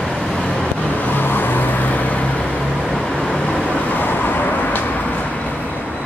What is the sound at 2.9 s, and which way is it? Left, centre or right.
Vehicle, centre.